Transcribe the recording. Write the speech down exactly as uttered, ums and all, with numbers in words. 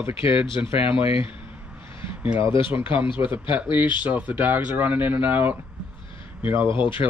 The kids and family. You know, this one comes with a pet leash, so if the dogs are running in and out, you know, the whole trailer.